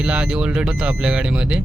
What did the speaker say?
आधी ऑलरेडी होता आपल्या गाडीमध्ये.